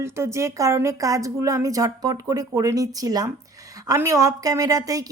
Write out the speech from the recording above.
তো যে কারণে কাজগুলো আমি ঝটপট করে করে নিচ্ছিলাম। আমি অফ ক্যামেরাতেই।